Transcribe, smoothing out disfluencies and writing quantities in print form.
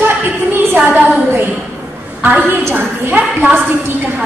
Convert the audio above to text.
इतनी ज्यादा हो गई। आइए जानते हैं प्लास्टिक की कहानी।